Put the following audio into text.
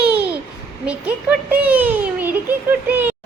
മിക്കിക്കുട്ടി, മിടുക്കിക്കുട്ടി.